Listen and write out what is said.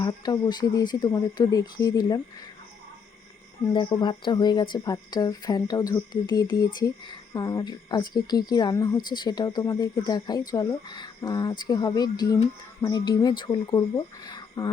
ভাতটাও বসিয়ে দিয়েছি, তোমাদের তো দেখিয়ে দিলাম। দেখো ভাতটা হয়ে গেছে, ভাতটার ফ্যানটাও ঝরতে দিয়ে দিয়েছি। আর আজকে কি কি রান্না হচ্ছে সেটাও তোমাদেরকে দেখাই, চলো। আজকে হবে ডিম, মানে ডিমের ঝোল করব।